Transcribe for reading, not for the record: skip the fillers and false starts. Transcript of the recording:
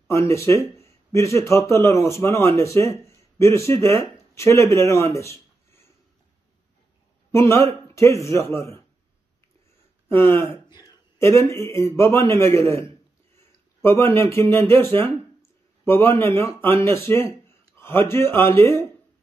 Annesi, birisi Tatarların Osman'ın annesi, birisi de Çelebilerin annesi. Bunlar teyze uşakları. Babaanneme gelelim. Babaannem kimden dersen, babaannemin annesi Hacı Ali.